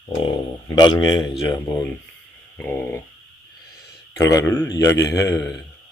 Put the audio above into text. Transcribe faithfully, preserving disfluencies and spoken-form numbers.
어, 나중에 이제 한번 어, 결과를 이야기해.